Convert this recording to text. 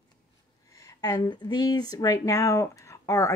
And these right now are